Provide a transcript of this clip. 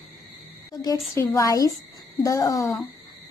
Gets revised the.